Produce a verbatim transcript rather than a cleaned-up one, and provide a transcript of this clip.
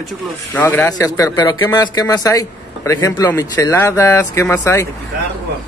No, gracias, pero, pero ¿qué más, qué más hay? Por ejemplo, micheladas, ¿qué más hay?